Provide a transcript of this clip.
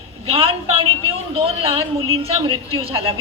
घाण पाणी पिऊन दोन लहान मुलींचा मृत्यू झाला.